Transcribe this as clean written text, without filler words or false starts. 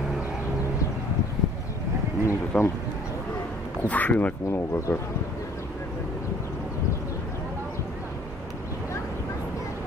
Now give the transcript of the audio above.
Ну, да там кувшинок много как.